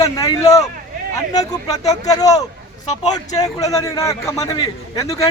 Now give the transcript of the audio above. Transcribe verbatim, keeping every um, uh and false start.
నైన్లో అన్నకు ప్రతి ఒక్కరూ సపోర్ట్ చేయకూడదని నా యొక్క మనవి. ఎందుకంటే.